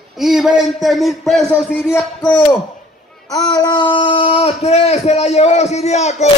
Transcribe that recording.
Y 20,000 pesos Ciriaco. A las 3 se la llevó Ciriaco.